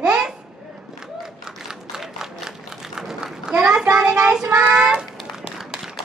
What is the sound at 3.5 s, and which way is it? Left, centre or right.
A child's voice, centre.